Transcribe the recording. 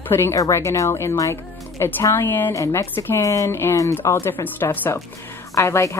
Putting oregano in like Italian and Mexican and all different stuff. So I like